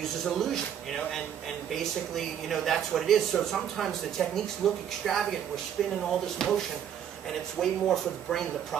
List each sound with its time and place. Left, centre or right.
0.2 s speech: centre